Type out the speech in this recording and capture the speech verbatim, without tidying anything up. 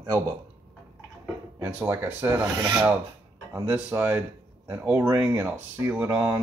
elbow. And so like I said, I'm gonna have on this side an O-ring, and I'll seal it on.